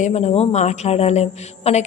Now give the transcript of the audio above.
మనము మాట్లాడలేం. మనకి.